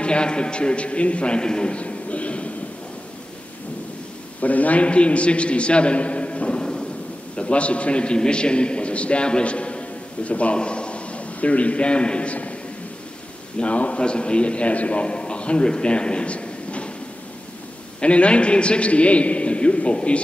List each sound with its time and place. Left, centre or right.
0.0 s a man's voice: left
4.4 s a man's voice: left
6.6 s thunder: centre
7.3 s a man's voice: left
13.6 s a man's voice: left
18.0 s a man's voice: left